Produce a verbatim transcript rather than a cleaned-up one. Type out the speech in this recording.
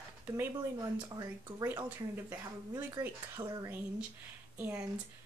The Maybelline ones are a great alternative. They have a really great color range, and